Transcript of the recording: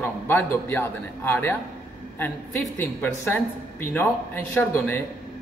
From Valdobbiadene area and 15% Pinot and Chardonnay.